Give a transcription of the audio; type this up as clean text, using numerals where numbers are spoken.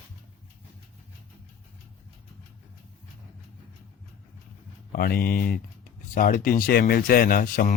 आणि 350 mlचे आहे ना 100.